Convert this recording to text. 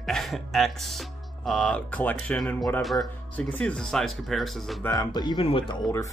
X collection and whatever. So you can see the size comparisons of them, but even with the older